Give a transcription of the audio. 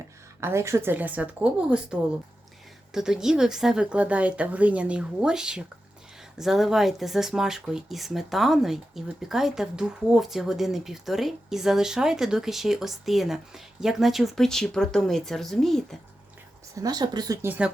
Але якщо це для святкового столу, то тоді ви все викладаєте в глиняний горщик, заливаєте засмажкою і сметаною і випікаєте в духовці години півтори і залишаєте, доки ще й остине, як наче в печі протомиться, розумієте? Все, наша присутність на